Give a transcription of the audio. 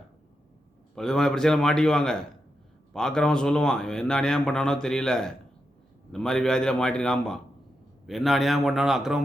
பல்விதமான பிரச்சனை மாட்டிக்குவாங்க. பார்க்குறவன் சொல்லுவான், இவன் என்ன அநியாயம் பண்ணானோ தெரியல, இந்த மாதிரி வியாதியில் மாட்டிருக்காம்பான். என்ன அநியாயம் பண்ணானோ, அக்கிரமம்.